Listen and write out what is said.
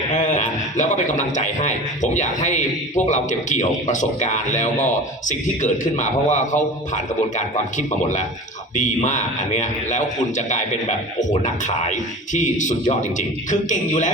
นะแล้วก็เป็นกำลังใจให้ ผมอยากให้พวกเราเก็บเกี่ยวประสบการณ์ แล้วก็สิ่งที่เกิดขึ้นมา เพราะว่าเขาผ่านกระบวนการความคิดมาหมดแล้ว ดีมากอันเนี้ยแล้วคุณจะกลายเป็นแบบโอ้โหนักขายที่สุดยอดจริง ๆ คือเก่งอยู่แล้ว